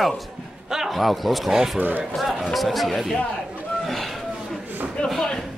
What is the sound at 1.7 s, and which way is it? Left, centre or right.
Speech, right.